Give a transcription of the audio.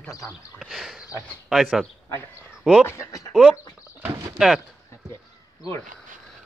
Tamo. Aj sad. Ajde. Op, op. Eto. Guraj.